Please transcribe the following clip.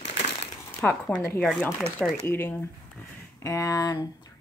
Popcorn that he already opened and started eating. And